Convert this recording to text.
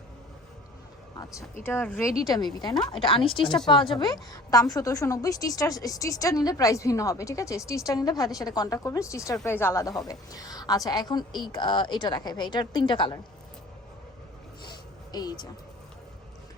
আচ্ছা, এটা রেডিটা মেবি, তাই না? এটা আনস্টিচটা পাওয়া যাবে, দাম 1790। স্টিচটা নিলে প্রাইস ভিন্ন হবে, ঠিক আছে? স্টিচটা নিলে ভাইদের সাথে কন্ট্যাক্ট করবেন, স্টিচটার প্রাইস আলাদা হবে। আচ্ছা, এখন এটা দেখাই ভাই, এটার তিনটা কালার, এই যে।